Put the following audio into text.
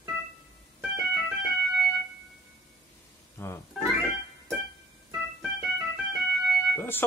Հա։ Դա։